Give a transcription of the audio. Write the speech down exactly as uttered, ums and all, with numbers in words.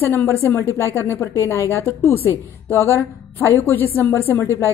Number से multiply करने पर टेन आएगा? तो टू से। तो अगर फाइव को जिस नंबर से मल्टीप्लाई।